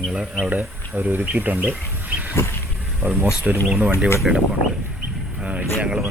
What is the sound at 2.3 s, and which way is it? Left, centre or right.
Vehicle, left.